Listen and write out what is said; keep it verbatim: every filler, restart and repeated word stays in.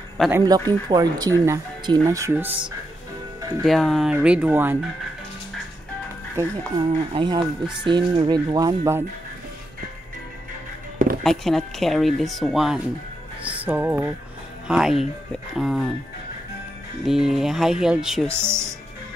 But I'm looking for Gina, Gina shoes, the red one. Because uh, I have seen red one, but I cannot carry this one. So high, uh, the high heeled shoes.